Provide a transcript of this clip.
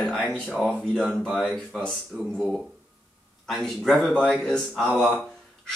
Eigentlich auch wieder ein Bike, was irgendwo eigentlich ein Gravelbike ist, aber